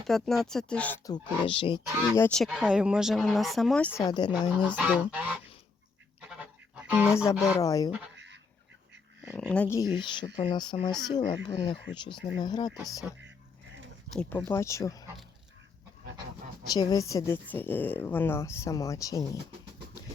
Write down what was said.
15 штук лежить. І я чекаю, може, вона сама сяде на гніздо. Не забираю. Надіюсь, щоб вона сама сіла, бо не хочу з ними гратися. І побачу, чи висидиться вона сама, чи ні.